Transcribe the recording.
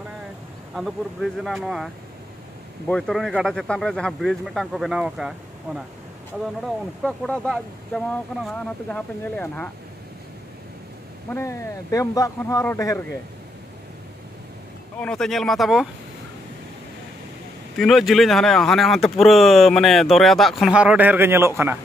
ᱢᱟᱱᱮ ᱟᱱᱫᱚᱯᱩᱨ ᱵᱨᱤᱡᱽ ᱨᱮᱱᱟᱜ ᱱᱚᱣᱟ ᱵᱳᱭᱛᱚᱨᱚᱱᱤ ᱜᱟᱰᱟ ᱪᱮᱛᱟᱱ ᱨᱮ ᱡᱟᱦᱟᱸ ᱵᱨᱤᱡᱽ ᱢᱤᱫᱴᱟᱝ ᱠᱚ ᱵᱮᱱᱟᱣ ᱟᱠᱟᱫᱼᱟ, ᱚᱱᱟ᱾ ᱟᱫᱚ ᱱᱚᱰᱮ ᱚᱱᱠᱟ ᱠᱚᱲᱟ ᱫᱟᱜ ᱡᱟᱢᱟᱣ ᱠᱟᱱᱟ ᱱᱟᱦᱟᱜ, ᱱᱟᱛᱮ ᱡᱟᱦᱟᱸ ᱯᱮ ᱧᱮᱞᱮᱜᱼᱟ ᱱᱟᱦᱟᱜ, ᱢᱟᱱᱮ ᱰᱮᱢ ᱫᱟᱜ ᱠᱷᱚᱱ ᱦᱚᱸ ᱟᱨᱦᱚᱸ ᱰᱷᱮᱨ ᱜᱮ᱾ ᱱᱚᱜᱼᱚ ᱱᱚᱛᱮ ᱧᱮᱞ ᱢᱟ ᱛᱟᱵᱚ, ᱛᱤᱱᱟᱹᱜ ᱡᱤᱞᱤᱧ, ᱦᱟᱱᱮ ᱦᱟᱱᱛᱮ ᱯᱩᱨᱟᱹ ᱢᱟᱱᱮ ᱫᱚᱨᱭᱟ ᱫᱟᱜ ᱠᱷᱚᱱ ᱦᱚᱸ ᱟᱨᱦᱚᱸ ᱰᱷᱮᱨ ᱜᱮ ᱧᱮᱞᱚᱜ ᱠᱟᱱᱟ᱾